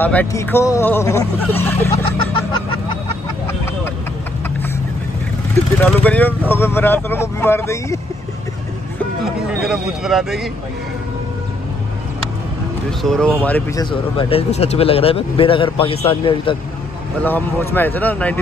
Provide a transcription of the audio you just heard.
मैं ठीक हो। चालू करिए, ब्लॉग में बनाता हूँ, मम्मी मार देगी, मम्मी मेरा भूत बना देगी। जो सौरभ हमारे पीछे सौरभ बैठा है, इसको सच में लग रहा है मेरा घर पाकिस्तान में अभी तक, मतलब हम होश में आए थे ना।